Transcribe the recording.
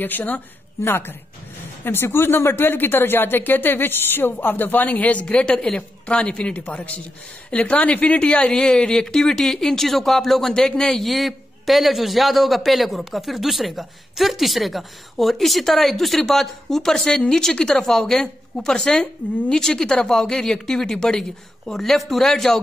Reaction ना करें। MCQs number 12 की तरफ जाते हैं, कहते हैं which of the following has greater electron affinity for oxygen। Electron affinity या रिएक्टिविटी, इन चीजों को आप लोगों ने देखना है। ये पहले जो ज्यादा होगा पहले ग्रुप का, फिर दूसरे का, फिर तीसरे का। और इसी तरह एक दूसरी बात, ऊपर से नीचे की तरफ आओगे, ऊपर से नीचे की तरफ आओगे रिएक्टिविटी बढ़ेगी, और left to right जाओगे।